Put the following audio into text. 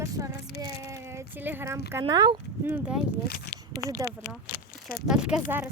Что, разве телеграм-канал? Ну да, есть. Уже давно. Что, только зараз.